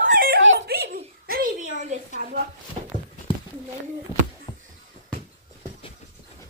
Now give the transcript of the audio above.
You beat me. Let me be on this side.